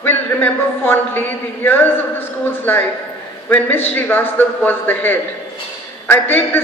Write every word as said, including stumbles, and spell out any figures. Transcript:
Will remember fondly the years of the school's life when Miss Srivastav was the head. I take this